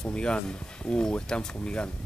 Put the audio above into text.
Fumigando. Están fumigando.